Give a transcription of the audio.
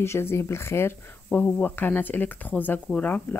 يجازيه بالخير، وهو قناة إلكترو زاكورا.